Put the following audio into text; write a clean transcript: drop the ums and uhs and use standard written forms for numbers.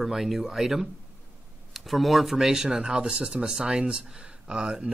For my new item. For more information on how the system assigns